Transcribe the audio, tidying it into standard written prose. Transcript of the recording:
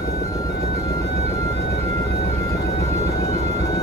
(no speech)